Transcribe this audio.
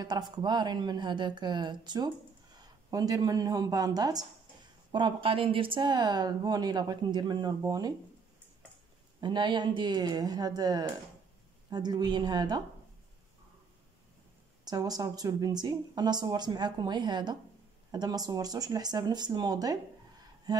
طرف كبارين من هذاك الثوب وندير منهم باندات، وراه بقى لي ندير حتى ال bonnet الا بغيت ندير منه ال bonnet. هنايا عندي هاد اللوين هذا حتى هو صاوبته لبنتي، أنا صورت معاكم غير هذا ما صورتوش على حساب نفس الموديل.